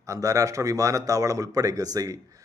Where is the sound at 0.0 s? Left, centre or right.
Right.